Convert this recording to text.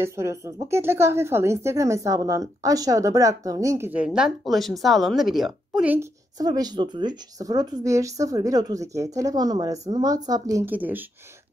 Soruyorsunuz. Buketle Kahve Falı Instagram hesabından aşağıda bıraktığım link üzerinden ulaşım sağlanabiliyor. Bu link 0533 031 01 32 telefon numarasının WhatsApp linkidir.